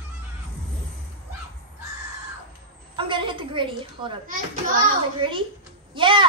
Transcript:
I'm gonna hit the griddy. Hold up. Let's go. Do I have the griddy? Yeah.